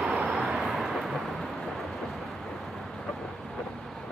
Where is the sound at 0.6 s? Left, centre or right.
Centre.